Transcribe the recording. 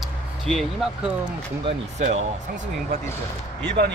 뒤에 이만큼 공간이 있어요. 상승 wing body 일반.